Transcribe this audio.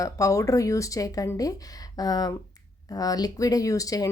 Powder use చేయకండి, లిక్విడే use చేయండి.